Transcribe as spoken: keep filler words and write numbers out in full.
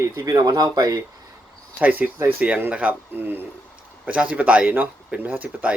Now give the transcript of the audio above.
ที่พี่น้องบ้านเฮาไป ใช้สิทธิ์ใช้เสียงนะครับอืมประชาธิปไตยเนาะเป็นประชาธิปไตย